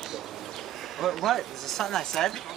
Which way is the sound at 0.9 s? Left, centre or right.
Centre.